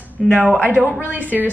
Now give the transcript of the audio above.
No, I don't really seriously.